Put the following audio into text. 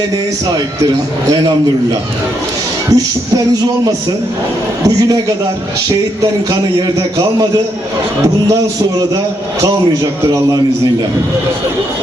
Geleneğe sahiptir elhamdülillah. Hiç şüpheniz olmasın. Bugüne kadar şehitlerin kanı yerde kalmadı. Bundan sonra da kalmayacaktır Allah'ın izniyle.